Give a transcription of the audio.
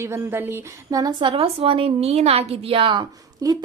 ಜೀವನದಲ್ಲಿ, ನನ್ನ ಸರ್ವಸ್ವನೇ ನೀನಾಗಿದ್ಯಾ. ಈ.